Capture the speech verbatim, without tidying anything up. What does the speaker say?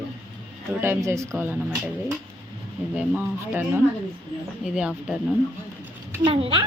Two times వేసుకోవాలన్నమాట ఇది. ఇవేమో ఆఫ్టర్నూన్, ఇది ఆఫ్టర్నూన్.